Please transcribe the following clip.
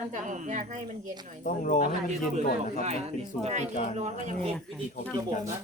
มันจะออกยากให้มันเย็นหน่อย ต้องรอให้มันเย็นก่อนนะครับเป็นสูตรที่การ ร้อนก็ยัง นี่นะคะ ที่เขากินกันนะ